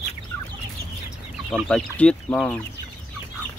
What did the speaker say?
ប៉ុន្តែជាតិហ្មង។